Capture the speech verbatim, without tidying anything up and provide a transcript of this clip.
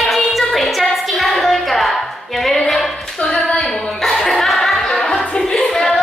近ちょっとイチャつきがひどいからやめるね。人じゃないものに。やば。